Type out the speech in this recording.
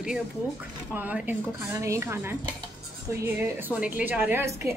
रही है भूख और इनको खाना नहीं खाना है, तो ये सोने के लिए जा रहे हैं। इसके।